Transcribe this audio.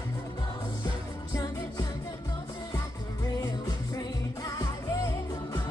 Chunkin', chunkin' motion like a railway train. Ah, yeah.